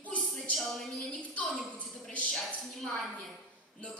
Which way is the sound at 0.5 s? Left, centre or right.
Centre.